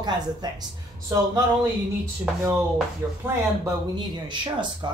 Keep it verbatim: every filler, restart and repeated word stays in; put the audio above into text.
Kinds of things. So not only you need to know your plan, but we need your insurance.